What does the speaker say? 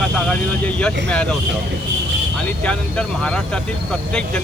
आघाडीला जे यश मिळालं होतं आणि त्यानंतर महाराष्ट्रातील प्रत्येक.